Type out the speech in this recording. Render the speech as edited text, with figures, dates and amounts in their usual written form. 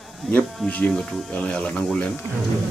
Ñëpp ñu ci yëngatu, yal na Yàlla nangul leen.